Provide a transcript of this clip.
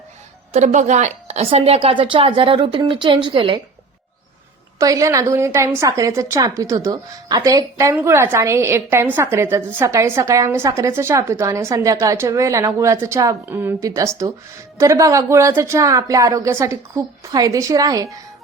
तर बघा, संध्याकाळचा चहा जरा रुटीन मी चेंज केलंय. पहिले ना दोन्ही टाइम साखरेचा चहा पित होतो, आता एक टाइम गुळाचा आणि एक टाइम साखरेचा. सकाळी सकाळी आम्ही साखरेचा चहा पितो आणि संध्याकाळच्या वेळेला ना गुळाचा चहा पित असतो. तर बघा, गुळाचा चहा आपल्या आरोग्यासाठी खूप फायदेशीर आहे.